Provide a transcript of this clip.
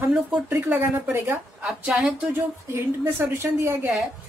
हम लोग को ट्रिक लगाना पड़ेगा। आप चाहें तो जो हिंट में सोल्यूशन दिया गया है।